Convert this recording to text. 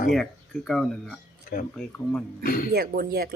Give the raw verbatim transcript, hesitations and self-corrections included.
แยกคือเก่านั่นล่ะ ครับ ไปของมัน แยกบนแยก